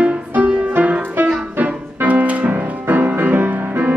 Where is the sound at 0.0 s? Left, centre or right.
Right.